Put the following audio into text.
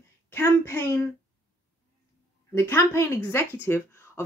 The campaign executive of